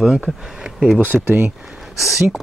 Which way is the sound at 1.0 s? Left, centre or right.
Right.